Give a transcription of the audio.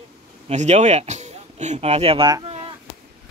Masih jauh ya? Makasih ya, Pak.